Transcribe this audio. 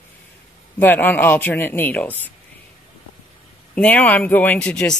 but on alternate needles. Now I'm going to just